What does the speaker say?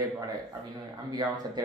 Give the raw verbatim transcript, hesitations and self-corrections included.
பாடு அப்படின்னு அம்பிகாவும் சத்ய.